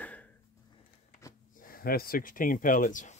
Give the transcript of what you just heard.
That's 16 pellets.